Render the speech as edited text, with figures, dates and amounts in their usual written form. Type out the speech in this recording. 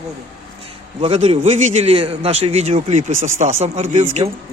Благодарю. Вы видели наши видеоклипы со Стасом Ордынским? Видел.